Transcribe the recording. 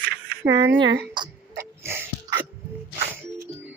นะเนี่ย